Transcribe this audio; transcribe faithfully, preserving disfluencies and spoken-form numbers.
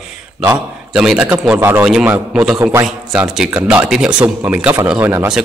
Đó, giờ mình đã cấp nguồn vào rồi nhưng mà motor không quay. Giờ chỉ cần đợi tín hiệu xung mà mình cấp vào nữa thôi là nó sẽ.